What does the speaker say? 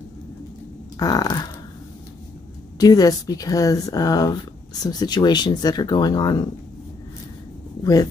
do this because of some situations that are going on with